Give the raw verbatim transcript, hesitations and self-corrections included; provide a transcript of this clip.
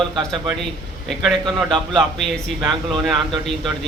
కష్టపడి ఎక్కడెక్కడనో డబ్బులు అప్పు చేసి బ్యాంకులోనే అంతటి ఇంతటి.